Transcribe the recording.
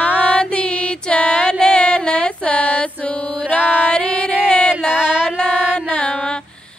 आदि चले ससुरारी रे लाला नवा।